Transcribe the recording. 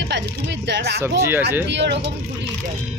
তুমি রাখো, সবজি আছে। হাত দিয়ে ওরকম গুলিয়ে যাও।